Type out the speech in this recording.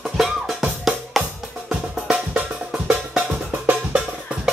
(no speech)